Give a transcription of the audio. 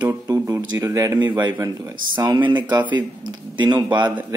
2.0 Redmi Y1 device. Xiaomi ने काफी दिनों बाद।